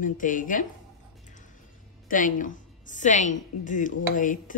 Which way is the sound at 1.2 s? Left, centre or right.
Left.